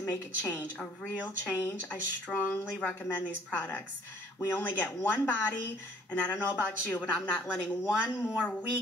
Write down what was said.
Make a change, a real change, I strongly recommend these products. We only get one body, and I don't know about you, but I'm not letting one more week.